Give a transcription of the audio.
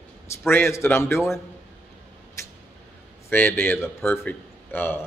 Spreads that I'm doing, Fed Day is a perfect.